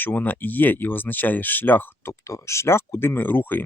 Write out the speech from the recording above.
Що вона і є, і означає шлях, тобто шлях, куди ми рухаємося.